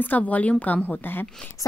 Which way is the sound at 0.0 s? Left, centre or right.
Left.